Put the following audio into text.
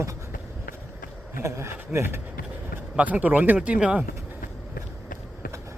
네, 막상 또 런닝을 뛰면.